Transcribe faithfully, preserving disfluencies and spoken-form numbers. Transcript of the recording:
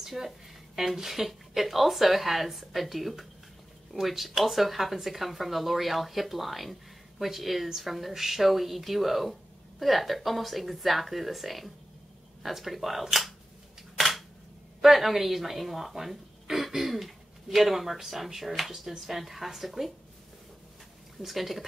To it. And it also has a dupe, which also happens to come from the L'Oreal Hip line, which is from their Showy Duo. Look at that, they're almost exactly the same. That's pretty wild. But I'm gonna use my Inglot one. The other one works, I'm sure, just as fantastically. I'm just gonna take a